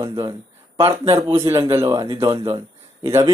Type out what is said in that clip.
Dondon. Partner po silang dalawa ni Dondon. Si David.